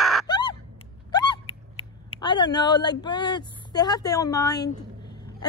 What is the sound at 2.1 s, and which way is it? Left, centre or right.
A woman's voice, centre.